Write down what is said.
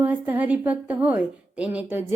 ગૃહસ્થ હરિભક્ત હોય તેને તો.